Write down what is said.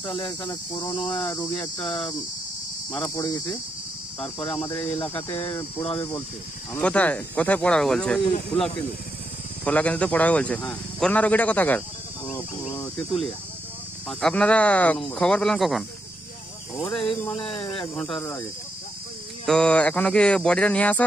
তাহলে এখানে করোনা রোগী একটা মারা পড়ে গেছে, তারপরে আমাদের এই এলাকাতে পোড়াবে বলছে। কোথায় কোথায় পড়াবে বলছে? খোলা কেন্দ্র। খোলা কেন্দ্রতে পড়াবে বলছে। হ্যাঁ। করোনা রোগীটা কোথাকার? তেঁতুলিয়া। আপনারা খবর পেলেন কখন? খবর এই মানে 1 ঘন্টার আগে। তো এখনো কি বডিটা নিয়ে আসা?